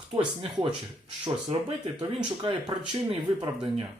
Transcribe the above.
Хтось не хоче щось робити, то він шукає причини і виправдання.